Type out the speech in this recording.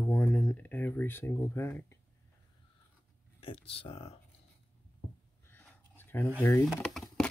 One in every single pack. It's kind of varied.